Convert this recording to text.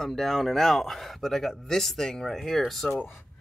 Come down and out, but I got this thing right here. So